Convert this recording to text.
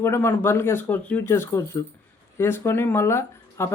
కూడా మనం బర్రెలకి వేసుకోవచ్చు, యూజ్ చేసుకోవచ్చు. వేసుకొని మళ్ళీ ఆ.